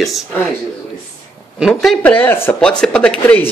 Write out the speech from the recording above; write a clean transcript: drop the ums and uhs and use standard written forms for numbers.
Ai, Jesus. Não tem pressa, pode ser para daqui 3